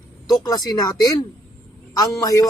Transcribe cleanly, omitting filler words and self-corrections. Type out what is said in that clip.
Tuklasin natin ang mahiwagang.